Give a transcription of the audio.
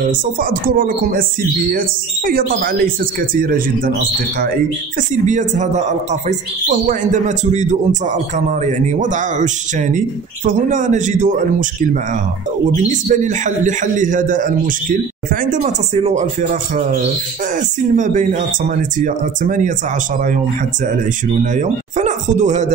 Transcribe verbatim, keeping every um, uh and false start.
سوف أذكر لكم السلبيات، وهي طبعا ليست كثيرة جدا أصدقائي. فسلبيات هذا القفص وهو عندما تريد أنثى الكنار يعني وضع عش ثاني، فهنا نجد المشكل معها. وبالنسبة للحل، لحل هذا المشكل، فعندما تصل الفراخ سن ما بين ثمانية عشر يوم حتى العشرون يوم، فنأخذ هذا.